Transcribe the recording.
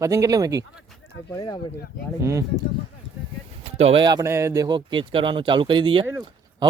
પતંગ કેટલી મૂકી? તો હવે આપણે દેખો કેચ કરવાનું ચાલુ કરી દઈએ.